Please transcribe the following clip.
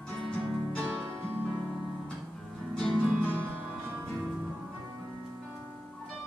(no speech)